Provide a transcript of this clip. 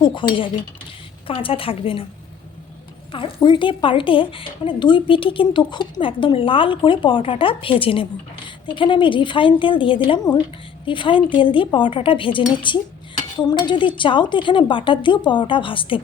Cook হয়ে যাবে, কাঁচা থাকবে না। আর উল্টে পাল্টে মানে দুই পিঠই কিন্তু খুব একদম লাল করে পরোটাটা ভেজে নেব। এখানে আমি রিফাইন তেল দিয়ে দিলাম, রিফাইন তেল দিয়ে পরোটাটা ভেজে নিচ্ছি। তোমরা যদি চাও তো এখানে বাটার দিয়েও পরোটা ভাজতে।